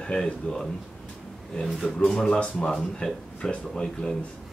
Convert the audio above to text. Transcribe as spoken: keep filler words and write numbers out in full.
Hair is gone, and the groomer last month had pressed the oil glands.